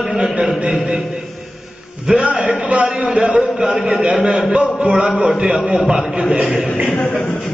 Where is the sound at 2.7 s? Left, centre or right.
Right.